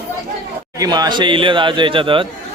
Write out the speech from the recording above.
की मासे इले आज याच्यात.